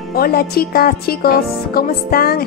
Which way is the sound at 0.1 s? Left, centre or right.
Left.